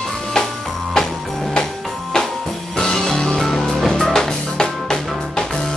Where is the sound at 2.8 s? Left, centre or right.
Centre.